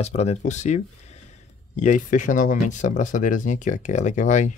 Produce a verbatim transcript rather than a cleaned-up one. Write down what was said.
Mais para dentro possível. E aí fecha novamente essa braçadeirazinha aqui, ó, que é ela que vai.